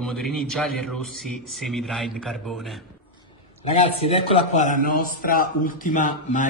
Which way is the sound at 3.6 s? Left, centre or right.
Centre.